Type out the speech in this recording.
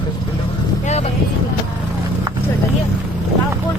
Ya,